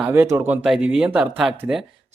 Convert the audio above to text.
ನಾವೇ ತೋಡ್ಕೊತಾ ಇದ್ದೀವಿ ಅಂತ ಅರ್ಥ ಆಗ್ತಿದೆ.